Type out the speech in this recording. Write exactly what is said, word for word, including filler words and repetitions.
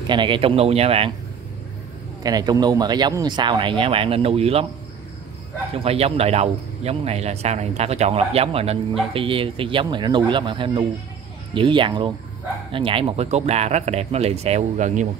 Cây này cây trung nu nha các bạn. Cây này trung nu mà cái giống sau này nha các bạn, nên nuôi dữ lắm, chứ không phải giống đời đầu. Giống này là sau này người ta có chọn lọc giống rồi nên cái cái giống này nó nuôi lắm bạn thấy, nu dữ dằn luôn. Nó nhảy một cái cốt đa rất là đẹp, nó liền sẹo gần như một.